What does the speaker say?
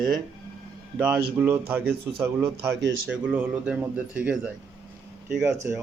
ডাঁশগুলো থাকে, চুচাগুলো থাকে, সেগুলো হলুদের মধ্যে থেকে যায়, ঠিক আছে।